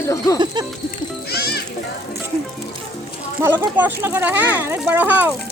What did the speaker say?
ভালো করে পড়াশোনা করো, হ্যাঁ, অনেক বড় হও।